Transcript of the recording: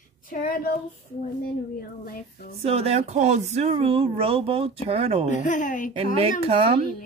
Turtle swimming real life. So they're called Zuru Robo Turtle. And they come.